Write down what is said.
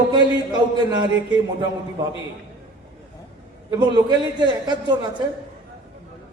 Locally কাউকে না রেখে মোটামুটি ভাবে, এবং লোকালি যে এক আধজন আছেন।